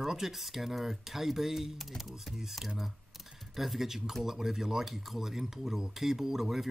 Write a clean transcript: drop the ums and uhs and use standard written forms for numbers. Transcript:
Object, scanner KB equals new scanner. Don't forget you can call that whatever you like. You can call it input or keyboard or whatever you